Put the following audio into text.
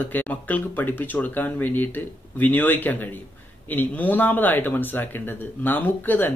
മക്കൾക്ക് പഠിപ്പിച്ചു കൊടുക്കാൻ വേണ്ടിയിട്ട് വിനിയോഗിക്കാൻ കഴിയും. ഇനി മൂന്നാമതായിട്ട് മനസ്സിലാക്കേണ്ടത്, നമുക്ക് തന്നെ.